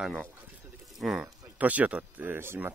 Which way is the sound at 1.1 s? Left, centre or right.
Right.